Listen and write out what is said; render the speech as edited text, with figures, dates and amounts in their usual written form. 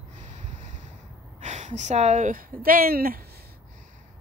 So then